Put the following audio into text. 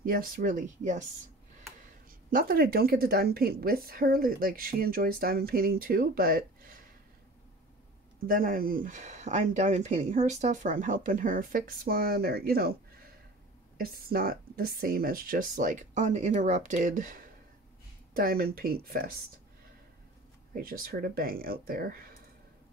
Yes, really, yes. Not that I don't get to diamond paint with her, like she enjoys diamond painting too, but then I'm diamond painting her stuff, or I'm helping her fix one, or, you know, it's not the same as just like uninterrupted diamond paint fest. I just heard a bang out there.